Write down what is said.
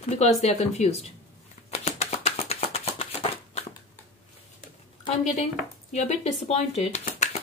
Because they are confused. I'm getting you're a bit disappointed.